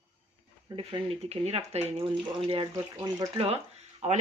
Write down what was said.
ನೋಡಿ ಫ್ರೆಂಡ್, ಇದಕ್ಕೆ ನೀರು ಹಾಕ್ತಾಯಿದ್ದೀನಿ. ಒಂದು ಒಂದು ಎರಡು ಬಟ್ಲು, ಒಂದು ಬಟ್ಲು. ಅವಲೇ.